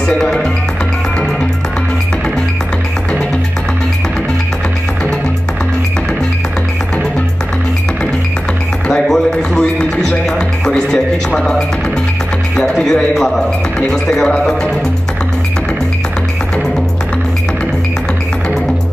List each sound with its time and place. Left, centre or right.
0.0 s speech: centre
8.8 s a sound: centre
10.6 s a man's voice: centre